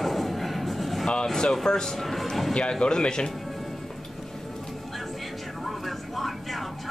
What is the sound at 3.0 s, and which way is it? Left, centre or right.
Speech, left.